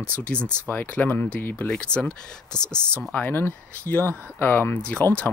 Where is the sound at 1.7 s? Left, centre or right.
Centre.